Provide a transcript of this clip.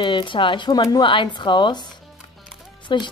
Alter, ich hol mal nur eins raus. Das ist richtig.